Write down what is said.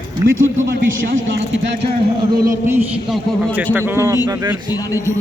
মিথুন Kumar Biswas ডানাতি batter, role office. আমি চেষ্টা করলাম আপনাদের।